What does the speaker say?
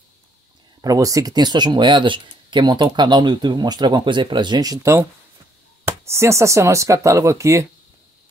Para você que tem suas moedas, quer montar um canal no YouTube, mostrar alguma coisa aí pra gente. Então, sensacional esse catálogo aqui.